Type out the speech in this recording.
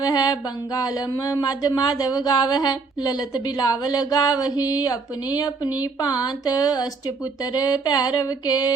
बंगालम मद माधव गावह। ललत बिलावल गावही अपनी अपनी भांत। अष्टपुत्र भैरव के।